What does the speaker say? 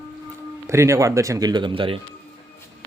ફરીને એકવાર દર્શન કરી લો તમ તારે.